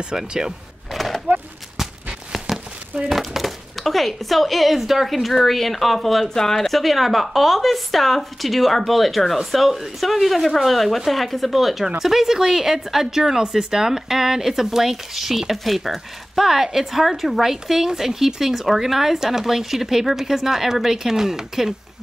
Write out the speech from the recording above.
This one too. What? Later. Okay, so it is dark and dreary and awful outside. Sylvie and I bought all this stuff to do our bullet journal. So some of you guys are probably like, what the heck is a bullet journal? So basically it's a journal system and it's a blank sheet of paper. But it's hard to write things and keep things organized on a blank sheet of paper because not everybody can